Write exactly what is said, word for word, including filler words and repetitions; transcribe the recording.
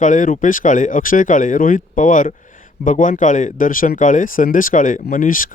काळे, रुपेश काळे, अक्षय काळे, रोहित पवार, भगवान काळे, दर्शन काळे, संदेश काळे, मनीष.